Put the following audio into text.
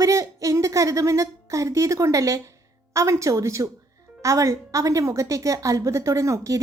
അവര് എന്ത് കരുതുമെന്ന് കരുതിയത് കൊണ്ടല്ലേ? അവൻ ചോദിച്ചു. അവൾ അവന്റെ മുഖത്തേക്ക് അത്ഭുതത്തോടെ നോക്കിയത്.